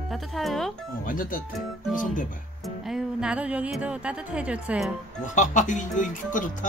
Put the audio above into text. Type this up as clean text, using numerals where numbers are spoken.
따뜻해요? 어, 완전 따뜻해. 한번 손 대봐요. 아유, 나도 여기도 따뜻해졌어요. 와, 이거 효과 좋다.